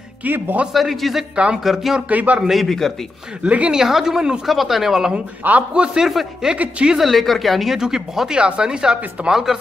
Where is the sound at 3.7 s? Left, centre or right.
Centre.